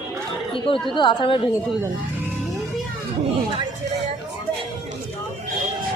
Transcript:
কি করে তুই তো আসামের ভেঙে তুই জানি।